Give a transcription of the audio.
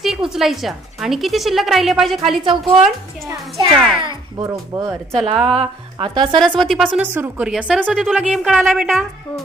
Stick उचलायच्या आणि किती शिल्लक राहिले पाहिजे खाली चौकोन? चार. बरोबर. चला, आता सरस्वतीपासूनच सुरू करूया. सरस्वती, तुला गेम कळाला बेटा?